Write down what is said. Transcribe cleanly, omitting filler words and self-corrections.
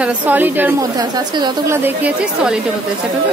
সলিডের মধ্যে আছে। আজকে যতগুলো দেখিয়েছি সলিডের মধ্যে আছে।